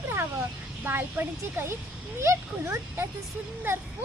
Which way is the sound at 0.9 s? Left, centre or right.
Right.